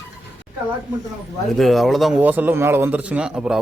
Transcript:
இது அவ்வளோதான், ஓசெல்லாம் மேலே வந்துருச்சுங்க. அப்புறம்.